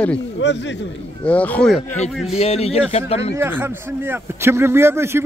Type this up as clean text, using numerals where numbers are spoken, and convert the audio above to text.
والزيتون. خويا. حيت الليالي هي اللي كتضمن 500. 800 ماشي.